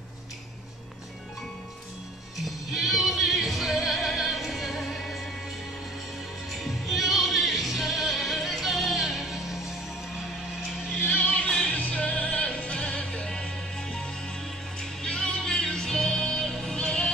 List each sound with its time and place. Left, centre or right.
2.4 s music: centre
6.5 s music: centre
11.1 s music: left
11.4 s music: centre